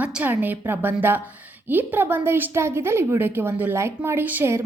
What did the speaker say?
ದಿನಾಚರಣೆ ಪ್ರಬಂಧ. ಈ ಪ್ರಬಂಧ ಇಷ್ಟ ಆಗಿದ್ದಲ್ಲಿ ವಿಡಿಯೋಕ್ಕೆ ಒಂದು ಲೈಕ್ ಮಾಡಿ, ಶೇರ್.